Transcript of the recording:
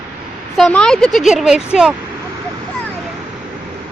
Сама йди тоді рви, все.